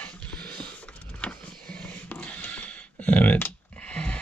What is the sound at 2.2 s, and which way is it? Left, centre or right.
Clicking, left.